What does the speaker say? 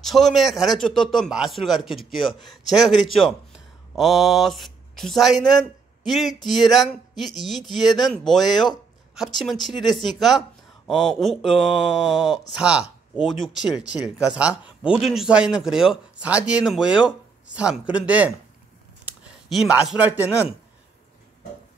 처음에 가르쳐줬던 마술 가르쳐 줄게요. 제가 그랬죠. 주사위는 1 뒤에랑 2 뒤에는 뭐예요? 합치면 7이랬으니까 5, 4, 5, 6, 7, 7. 그러니까 4. 모든 주사위는 그래요. 4 뒤에는 뭐예요? 3. 그런데 이 마술할 때는